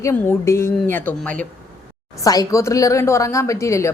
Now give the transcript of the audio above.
മുടിഞ്ഞ തുമ്മലും. Psycho thriller കണ്ട് ഉറങ്ങാൻ പറ്റിയില്ലല്ലോ.